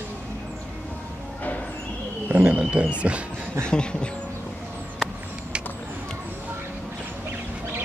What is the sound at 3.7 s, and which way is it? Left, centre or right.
Speech, centre.